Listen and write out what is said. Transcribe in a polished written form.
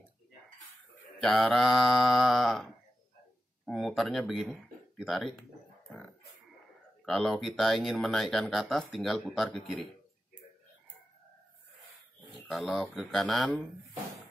Cara memutarnya begini, ditarik. Nah, kalau kita ingin menaikkan ke atas, tinggal putar ke kiri. Kalau ke kanan,